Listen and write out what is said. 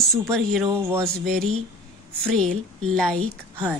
Superhero was very frail like her.